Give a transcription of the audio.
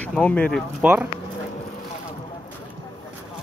Номери бар.